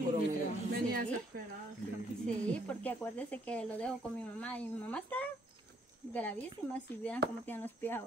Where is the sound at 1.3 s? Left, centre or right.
Right.